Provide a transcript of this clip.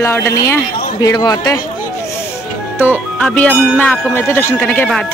Allowed नहीं है, भीड़ बहुत है। तो अभी अब मैं आपको मिलती हूँ दर्शन करने के बाद।